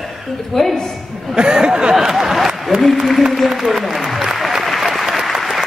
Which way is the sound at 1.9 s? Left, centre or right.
Centre.